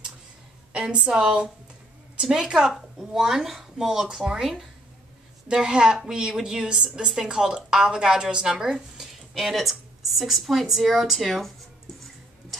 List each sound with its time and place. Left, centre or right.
0.7 s a woman's voice: right
2.5 s a woman's voice: centre
5.5 s a woman's voice: centre